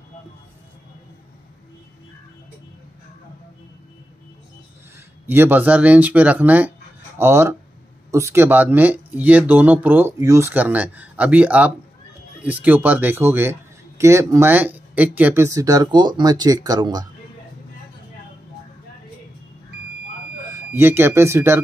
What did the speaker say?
ये buzzer range पे रखना है और उसके बाद में ये दोनों प्रो यूज़ करना है। अभी आप इसके ऊपर देखोगे कि मैं एक कैपेसिटर को चेक करूँगा। ये कैपेसिटर।